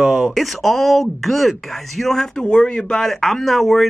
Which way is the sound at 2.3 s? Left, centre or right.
Left.